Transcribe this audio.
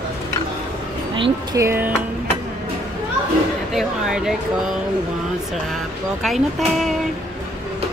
Thank you. Ito yung order ko. Wow, sarap. O, kain na, te.